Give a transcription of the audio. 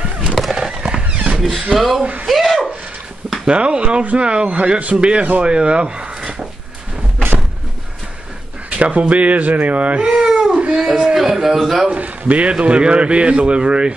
Any snow? No, no snow. I got some beer for you though. Couple beers anyway. That's good. I was out. Beer delivery. You got a beer delivery.